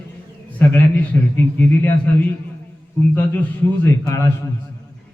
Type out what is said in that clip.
सगळ्यांनी शर्टिंग केलेली असावी. तुमचा जो शूज आहे, काळा शूज.